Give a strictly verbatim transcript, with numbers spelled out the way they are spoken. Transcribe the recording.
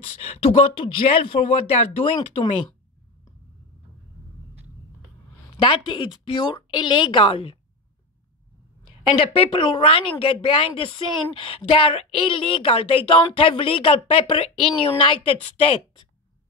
To go to jail for what they are doing to me. That is pure illegal. And the people who running it behind the scene, they are illegal. They don't have legal paper in United States.